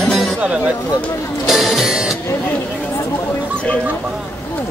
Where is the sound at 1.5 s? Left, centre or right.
Centre.